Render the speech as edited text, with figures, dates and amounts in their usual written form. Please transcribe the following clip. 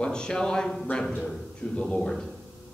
What shall I render to the Lord?